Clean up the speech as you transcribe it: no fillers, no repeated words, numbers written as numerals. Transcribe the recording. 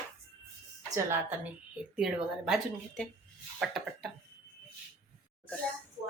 चला, आता मी हे तीळ वगैरे भाजून घेते पट्टा पट्टा.